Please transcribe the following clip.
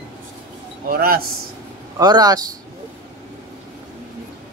Oras. Oras.